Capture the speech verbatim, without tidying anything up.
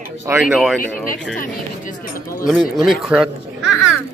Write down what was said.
I know, I know. Okay. Next time you can just get the bowl. Let me let me crack. Uh-uh.